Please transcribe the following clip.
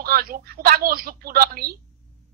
an jouk, ou pa gon jouk pou dòmi.